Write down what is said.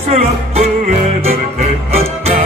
Loppu.